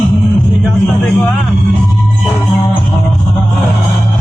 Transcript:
এই গাছটা দেখো, হ্যাঁ।